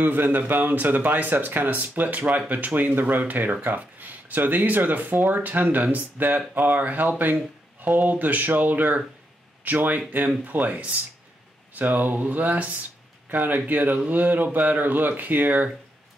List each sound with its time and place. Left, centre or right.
0.0 s speech: right